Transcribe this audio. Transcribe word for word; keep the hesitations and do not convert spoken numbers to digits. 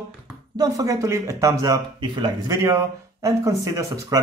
Don't forget to leave a thumbs up if you like this video and consider subscribing.